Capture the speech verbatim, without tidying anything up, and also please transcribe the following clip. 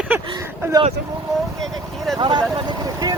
જો શંભુ કે ખીર જ. ખીર.